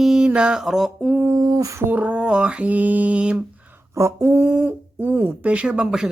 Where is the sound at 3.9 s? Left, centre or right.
Right.